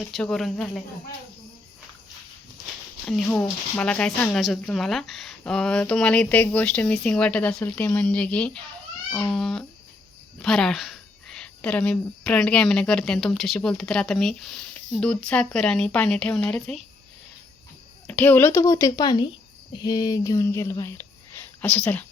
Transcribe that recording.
स्वच्छ करून झालं आहे. आणि हो, मला काय सांगायचं होतं तुम्हाला, तुम्हाला इथे एक गोष्ट मिसिंग वाटत असेल ते म्हणजे की फराळ. तर मी फ्रंट कॅमेरा करते आणि तुमच्याशी बोलते. तर आता मी दूध, साखर आणि पाणी ठेवणारच आहे. ठेवलं होतं बहुतेक पाणी, हे घेऊन गेलं बाहेर. असं चला.